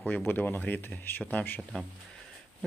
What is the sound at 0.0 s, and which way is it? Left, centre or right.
Speech, left.